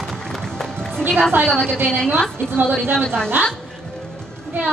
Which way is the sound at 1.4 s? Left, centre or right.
Centre.